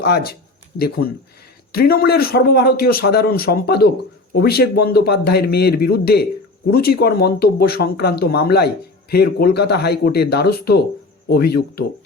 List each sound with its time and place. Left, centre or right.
0.0 s speech: left